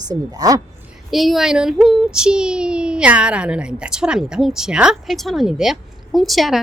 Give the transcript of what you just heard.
있습니다. 이 아이는 홍치아라는 아이입니다. 철화입니다. 홍치아 8,000원인데요. 홍치아라는